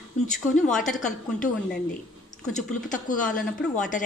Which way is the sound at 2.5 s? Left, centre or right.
Left.